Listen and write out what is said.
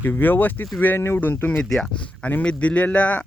की व्यवस्थित वेळ निवडून तुम्ही द्या. आणि मी दिलेल्या.